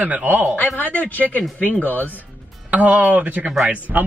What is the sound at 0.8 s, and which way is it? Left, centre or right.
Speech, left.